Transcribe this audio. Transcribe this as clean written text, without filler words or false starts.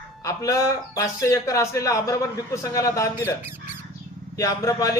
आपलं 500 एकर असलेलं आम्रवन भिक्खू संघाला दान दिलं. की आम्रपाली.